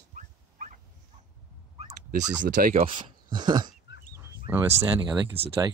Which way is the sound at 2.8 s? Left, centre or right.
Right.